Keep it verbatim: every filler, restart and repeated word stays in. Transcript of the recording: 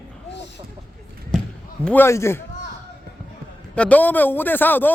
뭐야 이게? 야, 넣으면 오 대 사. 넣.